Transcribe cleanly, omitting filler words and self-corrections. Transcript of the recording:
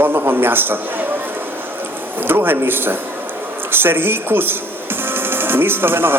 М'яса. Друге місце Сергій Кус, місто Виноград.